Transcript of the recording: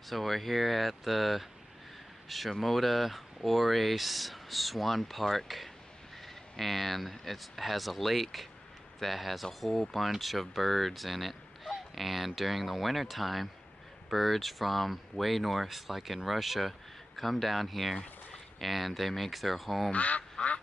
So we're here at the Shimoda Aurace Swan Park, and it has a lake that has a whole bunch of birds in it. And during the winter time, birds from way north, like in Russia, come down here and they make their home.